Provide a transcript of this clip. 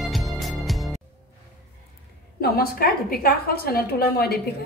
নমস্কাৰ, দীপিকা আখল চেনেলটোলৈ মই দীপিকা।